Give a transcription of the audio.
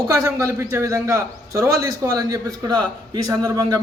అవకాశం కల్పించే విధంగా చొరవలు తీసుకోవాలని చెప్పేసి కూడా ఈ సందర్భంగా.